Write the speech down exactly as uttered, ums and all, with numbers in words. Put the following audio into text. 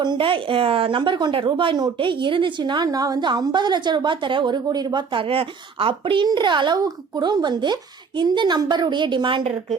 கொண்ட நம்பர் கொண்ட ரூபாய் நோட்டு இருந்துச்சுன்னா நான் வந்து ஐம்பது லட்சம் ரூபாய் தரேன், ஒரு கோடி ரூபாய் தரேன் அப்படின்ற அளவுக்கு கூட வந்து இந்த நம்பருடைய டிமாண்ட் இருக்குது.